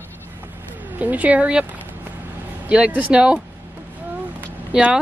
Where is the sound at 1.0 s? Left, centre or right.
Centre.